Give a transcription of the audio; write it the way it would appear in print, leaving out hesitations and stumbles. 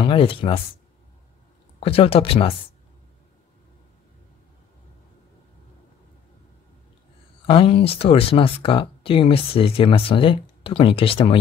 が出てきます。こちらをタップします。アンインストールしますかというメッセージが出ますので、特に消してもいい。